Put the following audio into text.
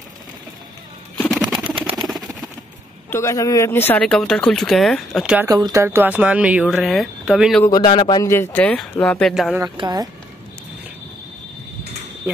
तो गाइस अभी अपने सारे कबूतर खुल चुके हैं और 4 कबूतर तो आसमान में ही उड़ रहे हैं। तो अभी इन लोगों को दाना पानी दे देते हैं, वहाँ पे दाना रखा है।